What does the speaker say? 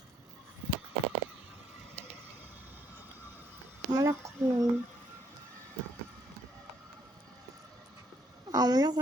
Amına koyayım. Amına.